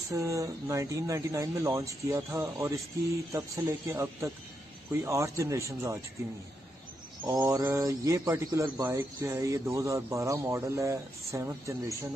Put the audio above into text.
1999 में लॉन्च किया था और इसकी तब से लेके अब तक कोई 8 जनरेशन आ चुकी हुई हैं। और ये पर्टिकुलर बाइक जो है ये 2012 मॉडल है, 7th generation.